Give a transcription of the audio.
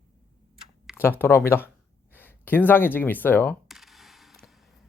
자, 돌아옵니다. 긴상이 지금 있어요.